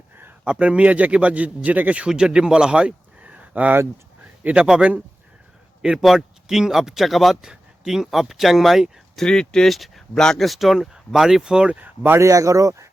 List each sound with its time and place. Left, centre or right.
0.6 s a man's voice: right
2.0 s speech: centre
4.5 s speech: centre
6.0 s speech: centre
9.1 s speech: centre
9.6 s speech: centre
10.2 s speech: centre
10.4 s speech: centre
11.7 s speech: right
12.2 s speech: right